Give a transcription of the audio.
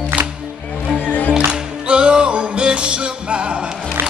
Oh, Miss Mile.